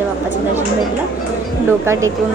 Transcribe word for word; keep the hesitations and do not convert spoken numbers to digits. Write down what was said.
बाप्पाचं दर्शन भेटलं. डोका टेकून.